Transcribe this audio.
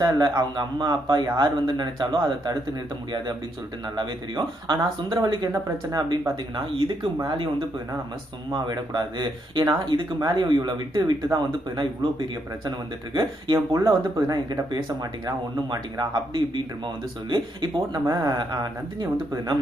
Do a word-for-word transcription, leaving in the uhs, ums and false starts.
இல்லை அவங்க அம்மா அப்பா யார் வந்து நினைச்சாலும் அதை தடுத்து நிறுத்த முடியாது அப்படின்னு சொல்லிட்டு நல்லாவே தெரியும். ஆனா சுந்தரவல்லிக்கு என்ன பிரச்சனை அப்படின்னு பாத்தீங்கன்னா, இதுக்கு மேலேயும் வந்து பார்த்தீங்கன்னா நம்ம சும்மா விடக்கூடாது. ஏன்னா இதுக்கு மேலேயும் இவ்வளோ விட்டு விட்டு தான் வந்து பார்த்தீங்கன்னா இவ்வளோ பெரிய பிரச்சனை வந்துட்டு இருக்கு. என் புள்ள வந்து பார்த்தீங்கன்னா என்கிட்ட பேச மாட்டேங்கிறான், ஒன்றும் மாட்டேங்கிறான் அப்படி இப்படின்ற மாதிரி வந்து சொல்லி இப்போ நம்ம நந்தினியை வந்து பார்த்தீங்கன்னா.